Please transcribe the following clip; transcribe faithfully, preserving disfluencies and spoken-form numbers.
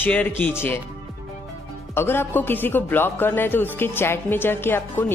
Share कीजिए। अगर आपको किसी को ब्लॉक करना है तो उसके चैट में जाके आपको।